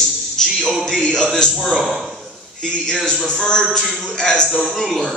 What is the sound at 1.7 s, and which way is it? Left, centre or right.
Speech, centre.